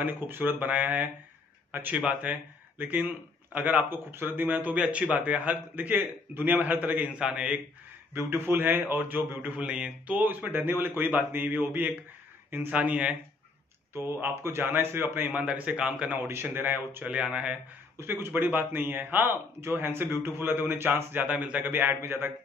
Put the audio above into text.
ने खूबसूरत बनाया है, अच्छी बात है, लेकिन अगर आपको खूबसूरत नहीं बनाया तो भी अच्छी बात है। देखिए दुनिया में हर तरह के इंसान है, एक ब्यूटीफुल है और जो ब्यूटीफुल नहीं है, तो इसमें डरने वाली कोई बात नहीं है, वो भी एक इंसान ही है। तो आपको जाना है, सिर्फ अपने ईमानदारी से काम करना, ऑडिशन देना है और चले आना है, उसमें कुछ बड़ी बात नहीं है। हाँ, जो हैंडसम ब्यूटीफुल होते हैं उन्हें चांस ज़्यादा मिलता है, कभी ऐड में ज़्यादा।